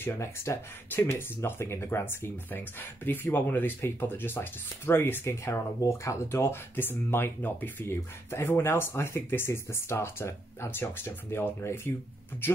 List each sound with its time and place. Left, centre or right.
0.0 s speech: left